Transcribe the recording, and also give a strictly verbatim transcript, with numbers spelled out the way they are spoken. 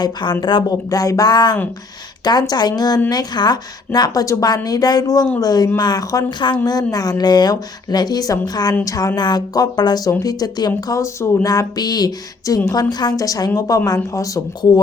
ผ่านระบบใดบ้าง การจ่ายเงินนะคะ ณ ปัจจุบันนี้ได้ล่วงเลยมาค่อนข้างเนิ่นนานแล้ว และที่สำคัญชาวนาก็ประสงค์ที่จะเตรียมเข้าสู่นาปี จึงค่อนข้างจะใช้งบประมาณพอสมควร